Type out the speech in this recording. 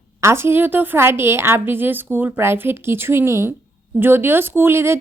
আজকে যেহেতু Friday, আবরিজের school private কিছুই নেই, যদিও স্কুল ঈদের।